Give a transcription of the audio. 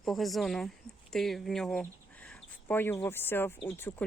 По газону ти в нього впаювався у цю.